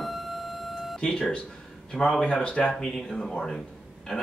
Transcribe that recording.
Teachers, tomorrow we have a staff meeting in the morning, and